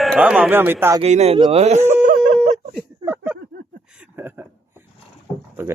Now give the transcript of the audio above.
Ah, mamaya may tagay na yun, oh. Ito.